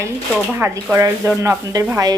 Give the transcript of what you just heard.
তো ভাজি করার জন্য আপনাদের ভাই।